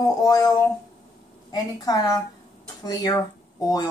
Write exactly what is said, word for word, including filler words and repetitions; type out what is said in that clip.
Oil, any kind of clear oil.